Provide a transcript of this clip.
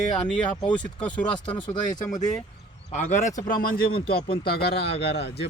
आणि हा पाऊस इतका सुरू असताना सुद्धा याच्यामध्ये आगाराचं प्रमाण जे म्हणतो आपण, तगारा आगारा जे.